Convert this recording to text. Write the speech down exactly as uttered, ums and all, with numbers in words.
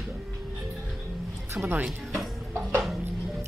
看不到你。